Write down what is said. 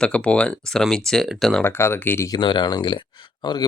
പോകാൻ ശ്രമിച്ചിട്ട് നടക്കാതൊക്കെ ഇരിക്കുന്നവരാണെങ്കിൽ അവർക്ക്.